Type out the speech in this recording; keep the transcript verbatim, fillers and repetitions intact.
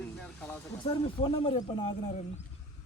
ఒకసారి మీ phone number చెప్పండి ఆదినారాయణ.